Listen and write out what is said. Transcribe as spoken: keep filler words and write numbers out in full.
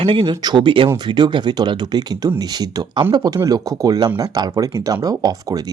এখানে কিন্তু ছবি এবং ভিডিওগ্রাফি তোলা দুটোই কিন্তু নিষিদ্ধ। আমরা প্রথমে লক্ষ্য করলাম না, তারপরে কিন্তু আমরা অফ করে দিই।